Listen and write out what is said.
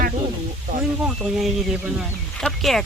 อุ้ย งูตัวใหญ่อีหลีป้าน้อย กับแก้